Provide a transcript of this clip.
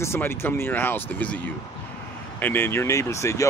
Somebody come to your house to visit you, and then your neighbor said, yo,